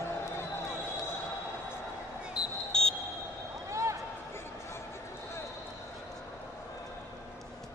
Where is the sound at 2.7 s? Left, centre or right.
Centre.